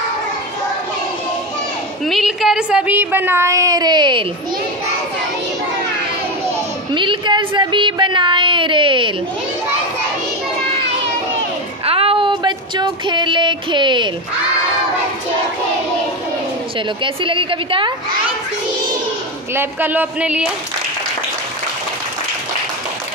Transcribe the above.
मिलकर सभी बनाए रेल, मिलकर सभी बनाए रेल, आओ बच्चों खेले खेल। चलो, कैसी लगी कविता? क्लैप कर लो अपने लिए।